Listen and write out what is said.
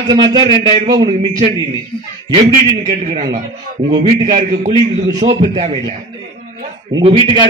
மாசம் மாசம் 2000 ரூபாய் உனக்கு மிச்சம். எப்படின்னு கேட்டுக்கிறாங்க. உங்க வீட்டுக்காருக்கு குளிக்கிறதுக்கு சோப்பு தேவையில்லை, உங்க வீட்டுக்காருக்கு.